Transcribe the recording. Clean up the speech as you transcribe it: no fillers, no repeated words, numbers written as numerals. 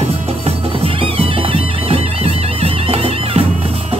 (no speech)